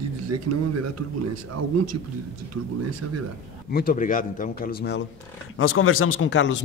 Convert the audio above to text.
De dizer que não haverá turbulência. Algum tipo de turbulência haverá. Muito obrigado, então, Carlos Melo. Nós conversamos com Carlos